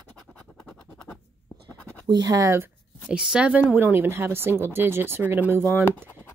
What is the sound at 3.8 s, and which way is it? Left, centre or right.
Speech, right.